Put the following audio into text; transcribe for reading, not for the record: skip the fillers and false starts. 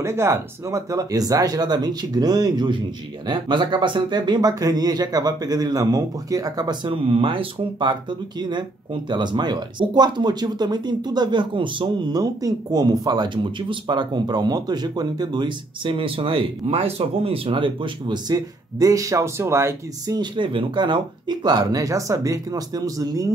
Polegadas. Não é uma tela exageradamente grande hoje em dia, né? Mas acaba sendo até bem bacaninha de acabar pegando ele na mão, porque acaba sendo mais compacta do que, né, com telas maiores. O quarto motivo também tem tudo a ver com som, não tem como falar de motivos para comprar o Moto G42 sem mencionar ele. Mas só vou mencionar depois que você deixar o seu like, se inscrever no canal e, claro, né, já saber que nós temos links